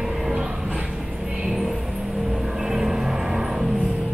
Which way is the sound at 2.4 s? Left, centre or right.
Centre.